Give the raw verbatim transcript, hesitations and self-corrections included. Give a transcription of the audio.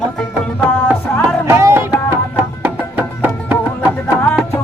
Mojibul Bashar Maulana.